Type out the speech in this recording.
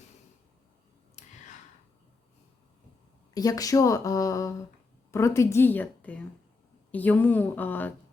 Якщо протидіяти йому.